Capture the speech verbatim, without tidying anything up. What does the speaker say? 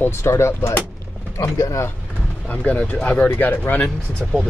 Cold start up, but I'm gonna, I'm gonna, I've already got it running since I pulled the